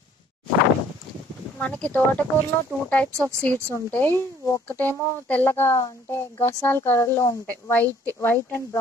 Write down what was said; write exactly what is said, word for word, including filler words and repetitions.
మనకి తోటకూరలో two types of seeds ఉంటాయి. ఒకటేమో తెల్లగా అంటే గసాల కలర్లో ఉంటాయి, white white and brown.